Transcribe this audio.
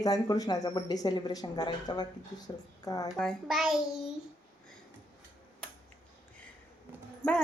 आणि कृष्णाचा birthday celebration करायचा, बाकी दुसरं काय. Bye. Bye.